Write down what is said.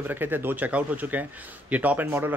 रखे थे, 2 चेकआउट हो चुके हैं। ये top and model.